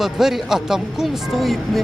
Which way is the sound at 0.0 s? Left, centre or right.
Centre.